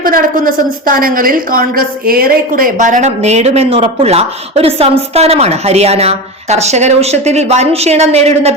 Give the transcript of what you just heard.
നടക്കുന്ന സംസ്ഥാനങ്ങളിൽ കോൺഗ്രസ് ഏറെക്കുറെ ഭരണം നേടുമെന്നുറപ്പുള്ള ഒരു സംസ്ഥാനമാണ് ഹരിയാന. കർഷക രോഷത്തിൽ വൻ ക്ഷീണം നേരിടുന്ന.